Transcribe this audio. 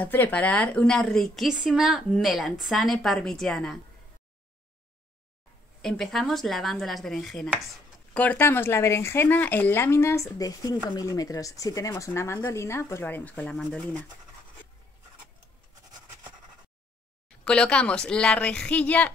A preparar una riquísima melanzane parmigiana. Empezamos lavando las berenjenas. Cortamos la berenjena en láminas de 5 milímetros. Si tenemos una mandolina, pues lo haremos con la mandolina. Colocamos la rejilla